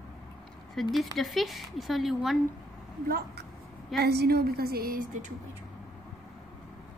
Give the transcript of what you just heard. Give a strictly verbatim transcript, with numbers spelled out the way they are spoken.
So this the fish is only one block. Yeah. As you know, because it is the two by two.